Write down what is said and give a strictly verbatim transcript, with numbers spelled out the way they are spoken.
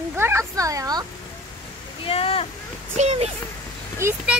걸었어요. 우비야. 지금 이, 이세.